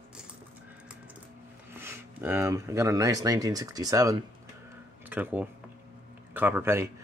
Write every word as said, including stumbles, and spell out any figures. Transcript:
Um, I got a nice nineteen sixty-seven. It's kinda cool. Copper penny.